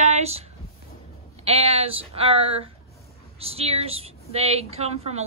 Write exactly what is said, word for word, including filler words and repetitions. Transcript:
Guys, as our steers, they come from a